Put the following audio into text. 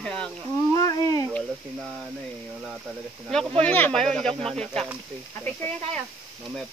Oo nga eh. Wala si nanay. Wala talaga si nanay. Hindi ako pwede tumayo, hindi ako makita. Ah, picture na tayo. Mamaya.